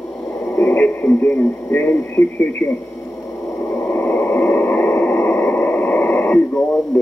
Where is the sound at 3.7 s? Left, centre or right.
Left.